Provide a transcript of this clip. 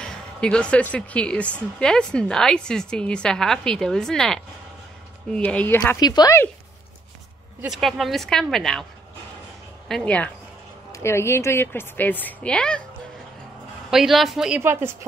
You got such the cutest. That's nice to see you so happy though, isn't it? Yeah, you happy boy? You just grab mummy's camera now. And yeah. Yeah, you enjoy your Crispies, yeah? Well, you laughing what your brother's